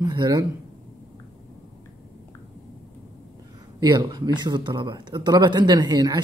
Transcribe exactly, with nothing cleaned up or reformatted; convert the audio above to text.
مثلا. يلا بنشوف الطلبات. الطلبات عندنا الحين.